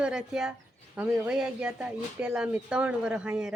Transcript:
વર્ષ થયા અમે વયા ગયા હતા. એ પહેલાં અમે 3 વર્ષ અહીંયા.